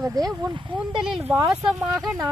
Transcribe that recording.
உன் கூந்தலில் வாசமாக.